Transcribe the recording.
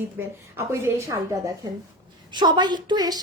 জিতবেন। আপু, এই যে এই শাড়িটা দেখেন, সবাই একটু এসে।